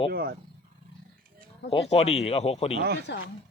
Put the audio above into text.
ยอด หกพอดีก็หกพอดี 6.2